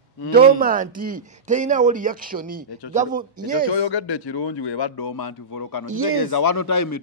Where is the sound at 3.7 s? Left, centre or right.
Left.